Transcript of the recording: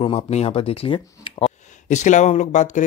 Chrome आपने यहाँ पर देख लिया। और इसके अलावा हम लोग बात करें।